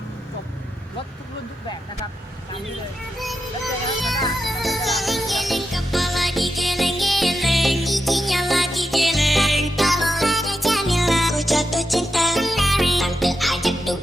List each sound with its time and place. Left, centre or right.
4.4 s music: centre